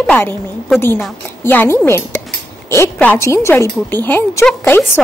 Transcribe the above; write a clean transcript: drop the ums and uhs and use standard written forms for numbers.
बारे में। पुदीना यानी मिंट एक प्राचीन जड़ी बूटी है जो कई।